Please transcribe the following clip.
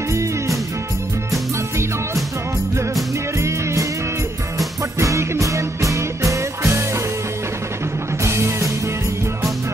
ម៉ាស៊ីល្អស្រស់លើនារី ផទីគ្មានពីទេស្រី នារីនារីល្អ។